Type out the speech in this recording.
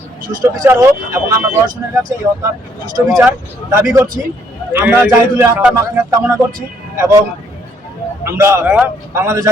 সুষ্ঠু বিচার হোক এবং আমরা প্রশাসনের কাছে এই হত্যার সুষ্ঠু বিচার দাবি করছি। আমরা জাহিদুলের আত্মার মাগফিরাত কামনা করছি এবং আমরা বাংলাদেশ।